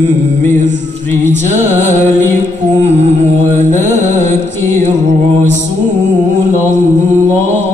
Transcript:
من رجالكم ولكن رسول الله.